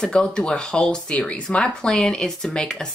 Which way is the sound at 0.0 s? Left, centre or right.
Centre.